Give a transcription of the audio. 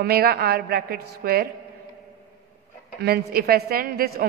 Omega r bracket square, means if I send this.